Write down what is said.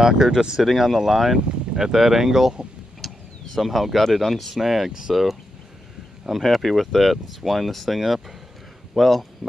Knocker just sitting on the line at that angle somehow got it unsnagged, so I'm happy with that. Let's wind this thing up. Well,